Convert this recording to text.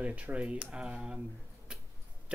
Tree and.